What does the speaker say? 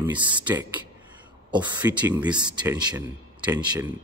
Mistake of fitting this tension.